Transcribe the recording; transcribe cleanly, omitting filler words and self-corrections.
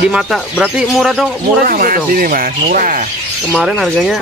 Di mata berarti murah dong, murah juga dong. Mas, ini Mas, murah. Kemarin harganya.